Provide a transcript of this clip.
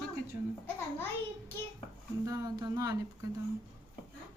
Що, Катюна? Это наліпки. Да, наліпки, да.